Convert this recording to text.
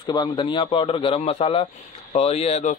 उसके बाद में धनिया पाउडर, गरम मसाला और ये है दोस्तों।